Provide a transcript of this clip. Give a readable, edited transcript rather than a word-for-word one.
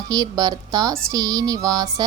Bharta Srinivasa.